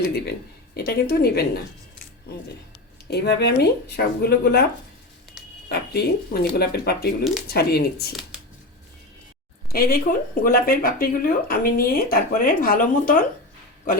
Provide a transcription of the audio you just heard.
দিবেন, এটা কিন্তু নেবেন না। এইভাবে আমি সবগুলো গোলাপ পাপড়ি মানে গোলাপের পাপড়িগুলো ছাড়িয়ে নিচ্ছি। এই দেখুন গোলাপের পাপড়িগুলো আমি নিয়ে তারপরে ভালো মতন।